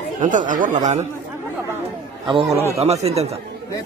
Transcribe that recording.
Entaun agora la bá ona? Avó hola hotu, amá sente oinsá?